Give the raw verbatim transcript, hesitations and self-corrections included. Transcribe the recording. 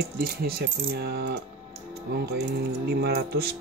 Di sini saya punya uang koin lima ratus.